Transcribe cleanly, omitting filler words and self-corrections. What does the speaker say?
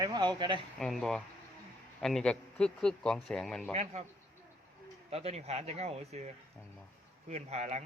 มาเอาก็ได้ แม่นบ่ อันนี้ก็คือกรองแสงแม่นบ่ แม่นครับ แต่ตัวนี้ผาจะเงาซื่อ แม่นบ่ พื้นผ้าหลัง